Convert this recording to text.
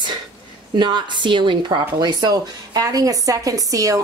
Not sealing properly. So adding a second seal